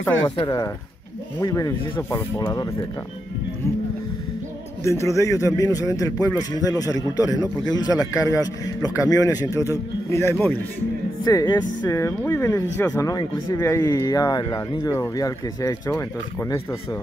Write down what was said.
Esto va a ser muy beneficioso para los pobladores de acá. Dentro de ello también no solamente el pueblo, sino de los agricultores, ¿no? Porque usan las cargas, los camiones, entre otras unidades móviles. Sí, es muy beneficioso, ¿no? Inclusive ahí ya el anillo vial que se ha hecho, entonces con estos